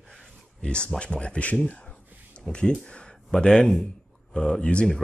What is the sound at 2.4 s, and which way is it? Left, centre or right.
Speech, centre.